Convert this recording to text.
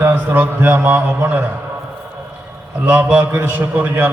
শ্রদ্ধা মা ও বোনেরা, আল্লাহ পাকের শুকর যে।